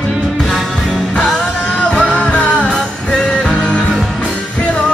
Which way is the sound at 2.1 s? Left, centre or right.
Left.